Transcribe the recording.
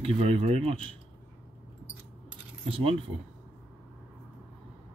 Thank you very, very much. That's wonderful.